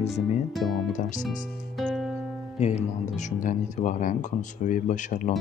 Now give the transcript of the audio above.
İzlemeye devam edersiniz. Yayınlandığı günden itibaren konusu ve başarılı.